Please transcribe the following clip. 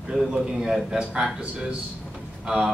Really looking at best practices.